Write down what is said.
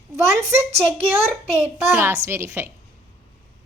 Once check your paper. Cross verify.